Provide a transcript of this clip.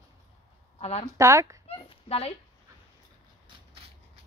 Alarm. Tak. Dalej.